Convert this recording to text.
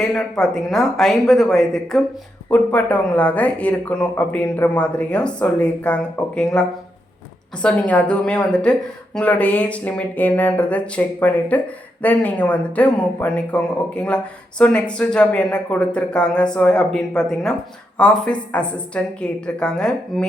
பார்த்தீங்கன்னா 50 வயதுக்கு உட்பட்டவங்களாக இருக்கணும் அப்படின்ற மாதிரியும் சொல்லியிருக்காங்க, ஓகேங்களா? ஸோ நீங்கள் அதுவுமே வந்துட்டு உங்களோட ஏஜ் லிமிட் என்னன்றதை செக் பண்ணிவிட்டு தென் நீங்கள் வந்துட்டு மூவ் பண்ணிக்கோங்க, ஓகேங்களா? So next job என்ன கொடுத்துருக்காங்க ஸோ அப்படின்னு பார்த்தீங்கன்னா, ஆஃபீஸ் அசிஸ்டன்ட் கேட்டிருக்காங்க.